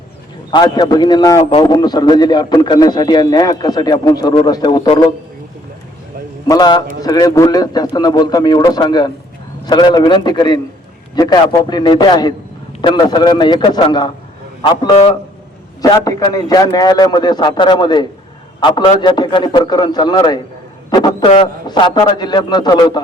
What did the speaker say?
आज त्या भगिनींना भावपूर्ण श्रद्धांजली अर्पण करण्यासाठी आणि न्याय हक्कासाठी आपण सर्व रस्त्यावर उतरलो. मला सगळे बोलले, जास्त न बोलता मी एवढं सांगेन, सगळ्याला विनंती करीन, जे काय आपापले नेते आहेत त्यांना सगळ्यांना एकच सांगा, आपलं ज्या ठिकाणी ज्या न्यायालयामध्ये साताऱ्यामध्ये आपलं ज्या ठिकाणी प्रकरण चालणार आहे ते फक्त सातारा जिल्ह्यात न चालवता.